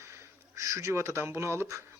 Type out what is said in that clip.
Şu civatadan bunu alıp